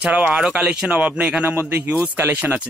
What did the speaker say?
এছাড়াও আরো কালেকশন অভাব নেই, এখানের মধ্যে হিউজ কালেকশন আছে।